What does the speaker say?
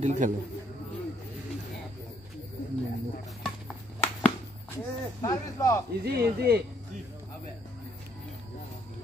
খেলে। Easy easy.